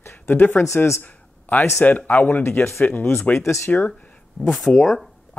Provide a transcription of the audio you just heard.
The difference is I said I wanted to get fit and lose weight this year. Before,